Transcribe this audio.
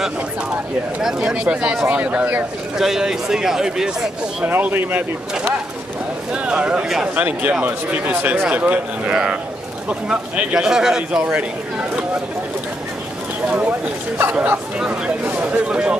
Hit somebody. And then you guys ran over here because you JAC, OBS. And how old are you, Matthew? I didn't get much. People's heads kept getting in there. Look him up. You got your buddies already.